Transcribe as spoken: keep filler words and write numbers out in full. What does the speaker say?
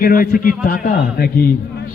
রয়েছে কি টাকা নাকি?